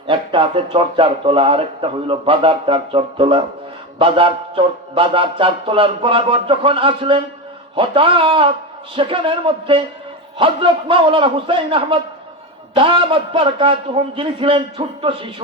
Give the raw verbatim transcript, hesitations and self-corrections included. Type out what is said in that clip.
একটা আছে চরচারতলা, আর একটা হইল বাজার চার চরতলা। বাজার চর বাজার চারতলার বরাবর যখন আসলেন, হঠাৎ সেখানের মধ্যে হযরত মাওলানা হুসাইন আহমদ দামাত বারাকাতুহুম, যিনি ছিলেন ছোট্ট শিশু।